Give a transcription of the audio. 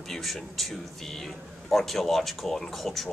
Contribution to the archaeological and cultural.